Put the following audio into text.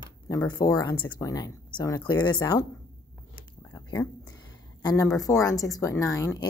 Number 4 on 6.9. So I'm going to clear this out. Go back up here. And number 4 on 6.9